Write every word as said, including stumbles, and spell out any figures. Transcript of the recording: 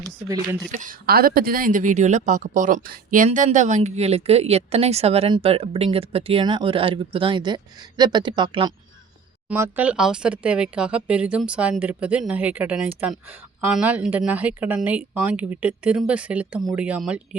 அறிவிப்பு வெளிவந்திருக்கு. அதை பற்றி தான் இந்த வீடியோவில் பார்க்க போகிறோம். எந்தெந்த வங்கிகளுக்கு எத்தனை சவரன் ப அப்படிங்கிறத பற்றியான ஒரு அறிவிப்பு தான் இது. இதை பற்றி பார்க்கலாம். மக்கள் அவசர தேவைக்காக பெரிதும் சார்ந்திருப்பது நகைக்கடனைத்தான். ஆனால் இந்த நகைக்கடனை வாங்கிவிட்டு திரும்ப செலுத்த முடியாமல்.